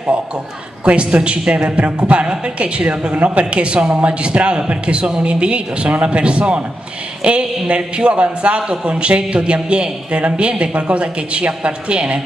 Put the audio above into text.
Poco. Questo ci deve preoccupare. Ma perché ci deve preoccupare? Non perché sono un magistrato, perché sono un individuo, sono una persona. E nel più avanzato concetto di ambiente, l'ambiente è qualcosa che ci appartiene.